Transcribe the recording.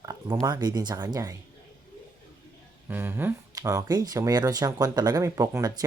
Bumagay din sa kanya eh. Okay, so mayroon siyang kwan talaga, may poknat siya.